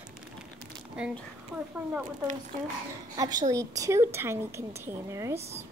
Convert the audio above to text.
And we'll find out what those do. Actually, two tiny containers.